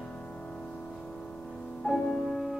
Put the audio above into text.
(no speech)